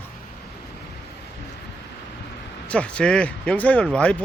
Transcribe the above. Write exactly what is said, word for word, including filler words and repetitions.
자, 제 영상을 많이